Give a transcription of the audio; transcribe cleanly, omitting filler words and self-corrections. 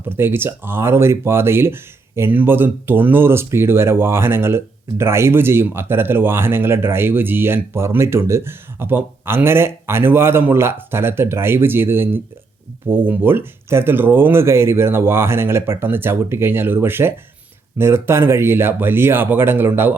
പ്രത്യേകിച്ച് 6 വരി പാതയിൽ 80-90 സ്പീഡ് വരെ വാഹനങ്ങൾ ഡ്രൈവ് ചെയ്യും. അത്തരത്തിൽ വാഹനങ്ങൾ ഡ്രൈവ് ചെയ്യാൻ പെർമിറ്റുണ്ട്. അപ്പം അങ്ങനെ അനുവാദമുള്ള സ്ഥലത്ത് ഡ്രൈവ് ചെയ്ത് പോകുമ്പോൾ ഇത്തരത്തിൽ റോങ് കയറി വരുന്ന വാഹനങ്ങളെ പെട്ടെന്ന് ചവിട്ടി കഴിഞ്ഞാൽ ഒരുപക്ഷെ നിർത്താൻ കഴിയില്ല, വലിയ അപകടങ്ങളുണ്ടാകും.